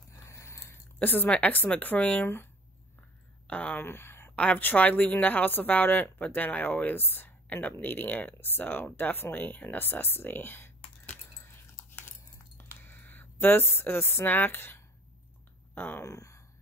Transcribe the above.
This is my eczema cream. I have tried leaving the house without it, but then I always end up needing it. So definitely a necessity. This is a snack.